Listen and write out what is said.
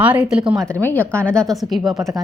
ఆ రైతులకు మాత్రమే ఈ యొక్క అన్నదాత సుఖీభవ పథకాన్ని.